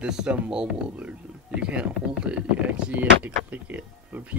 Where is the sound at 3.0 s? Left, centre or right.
Right.